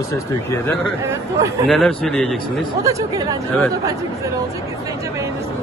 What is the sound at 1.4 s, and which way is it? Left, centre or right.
Speech, centre.